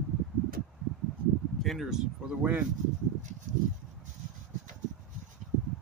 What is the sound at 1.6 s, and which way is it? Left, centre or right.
Speech, centre.